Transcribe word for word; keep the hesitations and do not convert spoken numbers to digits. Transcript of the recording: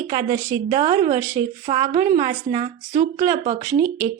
એકાદશી દર વર્ષે ફાગણ માસના શુક્લ પક્ષની.